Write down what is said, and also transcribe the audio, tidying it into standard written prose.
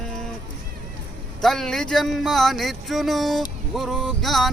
తల్లి జన్మనిచ్చును గురు జ్ఞాన.